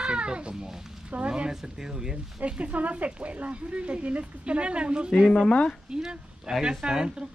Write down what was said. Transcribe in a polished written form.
Siento como no me he sentido bien. Es que son las secuelas. Te tienes que esperar como unos ¿Y mi mamá? Mira, acá está adentro.